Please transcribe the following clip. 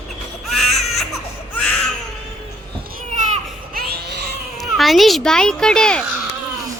ಅನೀಶ್, ಬಾಯಿ ಕಡೆ.